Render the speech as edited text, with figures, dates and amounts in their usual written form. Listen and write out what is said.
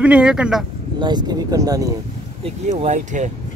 भी नहीं है कंडा? ना, इसके भी कंडा नहीं है। एक ये वाइट है।